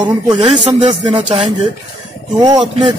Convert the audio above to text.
और उनको यही संदेश देना चाहेंगे कि वो अपने।